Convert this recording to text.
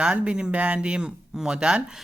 Benim beğendiğim model.